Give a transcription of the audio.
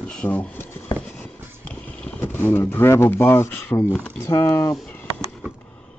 So I'm going to grab a box from the top.